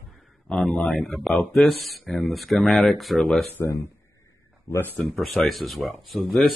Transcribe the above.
online about this, and the schematics are less than precise as well. So this